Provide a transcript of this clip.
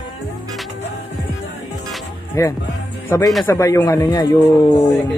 Ayan. Sabay na sabay yung ano niya, yung